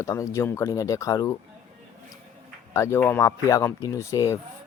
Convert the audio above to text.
તમે ઝૂમ કરીને દેખાડું. આ જો માફિયા કંપનીનું છે.